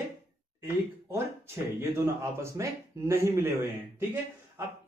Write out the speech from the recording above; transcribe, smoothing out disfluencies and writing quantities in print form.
1 और 6 ये दोनों आपस में नहीं मिले हुए हैं, ठीक है। अब।